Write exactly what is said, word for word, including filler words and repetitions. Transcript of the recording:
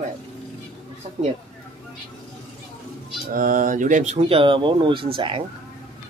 Sắc Nhật. À, Vũ đem xuống cho bố nuôi sinh sản.